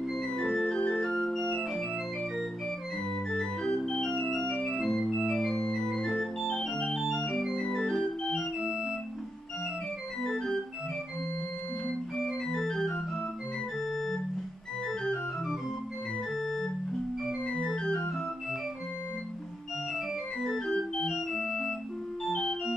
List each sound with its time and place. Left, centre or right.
0.2 s organ: centre
1.6 s organ: centre
3.3 s organ: centre
4.6 s organ: centre
5.7 s organ: centre
8.5 s organ: centre
10.2 s organ: centre
12.4 s organ: centre
16.3 s organ: centre
17.5 s music: centre
20.4 s music: centre
21.1 s organ: centre
22.2 s organ: centre